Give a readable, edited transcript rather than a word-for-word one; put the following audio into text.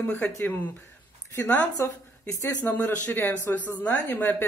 Мы хотим финансов, естественно, мы расширяем свое сознание, мы опять